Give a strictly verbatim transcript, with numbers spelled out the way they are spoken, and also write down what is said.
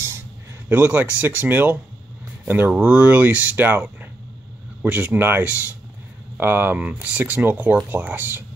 They look like six mil, and they're really stout, which is nice. Um, six mil Coroplast.